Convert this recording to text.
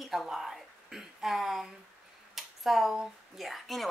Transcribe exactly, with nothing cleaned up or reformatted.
A lot. Um, so yeah, anyway.